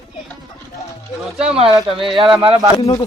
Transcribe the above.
લોચા મારા તમે યાર, મારા બાજુ.